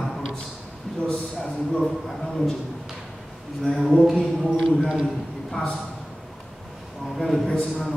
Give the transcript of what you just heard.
But just as a way of analogy, it's like you're walking in Norway without a passport or without a personal.